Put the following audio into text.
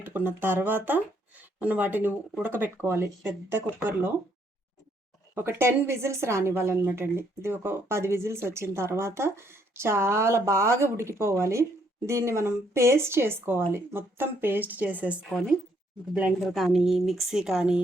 పెట్టుకున్న తర్వాత మనం వాటిని ఉడకబెట్టుకోవాలి. పెద్ద కుక్కర్లో ఒక 10 విజిల్స్ రానివ్వాలన్నమాట అండి. ఇది ఒక 10 విజిల్స్ వచ్చిన తర్వాత చాలా బాగా ఉడికిపోవాలి. దీన్ని మనం పేస్ట్ చేసుకోవాలి. మొత్తం పేస్ట్ చేసేసుకొని బ్లెండర్ కానీ మిక్సీ కానీ.